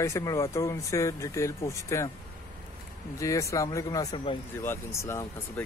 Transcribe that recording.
से मिलवाता हूँ, उनसे डिटेल पूछते हैं। जी अस्सलाम वालेकुम नासिर भाई। जी वालेकुम सलाम फैसल भाई।